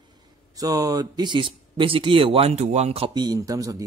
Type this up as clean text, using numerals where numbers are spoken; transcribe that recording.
So this is basically a one-to-one copy in terms of